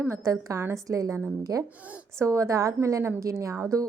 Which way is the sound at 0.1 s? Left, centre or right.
Right.